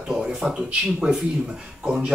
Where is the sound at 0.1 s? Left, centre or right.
Centre.